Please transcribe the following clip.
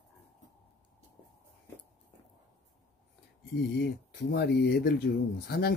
이 두 마리 애들 중 사냥.